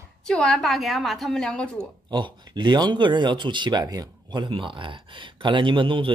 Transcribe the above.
就俺爸跟俺妈他们两个住。哦，两个人要住700平，我的妈呀！看来你们农村。